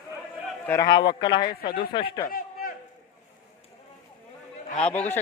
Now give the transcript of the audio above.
तर हा वक्कल आहे 67. हा बघू शकता.